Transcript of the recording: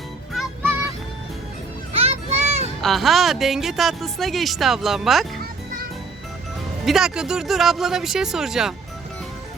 Abla. Abla. Aha, denge tatlısına geçti ablam bak. Bir dakika dur dur, ablana bir şey soracağım.